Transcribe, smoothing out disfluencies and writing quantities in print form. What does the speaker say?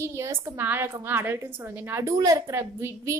இயர்ஸ்க்கு மேலே இருக்கவங்க அடல்ட்டுன்னு சொல்லுவாங்க. நடுவில் இருக்கிற பிட்வீன்.